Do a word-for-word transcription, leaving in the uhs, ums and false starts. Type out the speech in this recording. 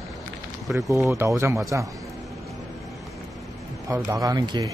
그리고 나오자마자 바로 나가는 게.